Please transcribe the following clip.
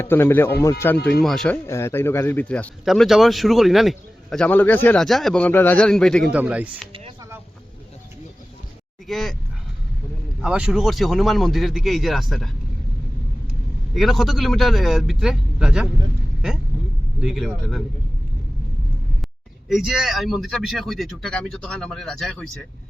প্রাক্তন এমএলএ অমর চাঁদ জৈন মহাশয়, তাই গাড়ির ভিতরে আসে। তা আমরা যাওয়া শুরু করি না নি? আচ্ছা, আমার লগে আছে রাজা এবং আমরা রাজার ইনভাইটে কিন্তু আমরা আইছি। দিকে আবার শুরু করছি হনুমান মন্দিরের দিকে। এই যে রাস্তাটা, এখানে কত কিলোমিটার ভিতরে রাজা? হ্যাঁ, 2 কিলোমিটার না? এই যে আমি মন্দিরটার বিষয়ে কই দিই টুকটাক, আমি যতক্ষণ আমার রাজাই কইছে।